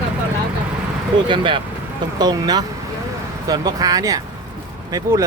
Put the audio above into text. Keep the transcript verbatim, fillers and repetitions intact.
พูดกันแบบตรงๆเนาะ ส่วนพ่อค้าเนี่ย ไม่พูดเลย